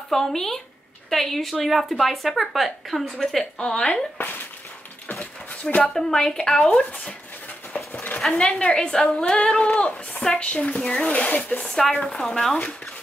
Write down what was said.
Foamie that usually you have to buy separate, but comes with it on. So we got the mic out. And then there is a little section here. Let me take the styrofoam out.